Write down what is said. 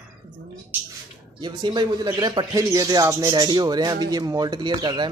ये वसीम भाई मुझे लग रहा है पट्ठे लिए थे आपने, रेडी हो रहे हैं अभी, ये मोल्ट क्लियर कर रहा है।